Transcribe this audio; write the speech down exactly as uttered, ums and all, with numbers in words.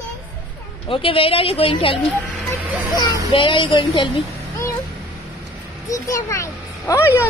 Okay, where are you going? Tell me. Where are you going? Tell me. Oh, you are.